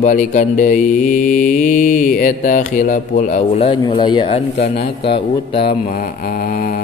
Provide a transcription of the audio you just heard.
Balikan deui eta khilaful aula nyulayaan kana kautamaan.